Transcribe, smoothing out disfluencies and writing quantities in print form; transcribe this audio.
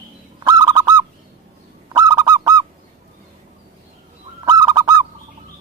(no speech)